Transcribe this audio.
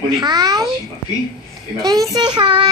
Hi. Can you say hi?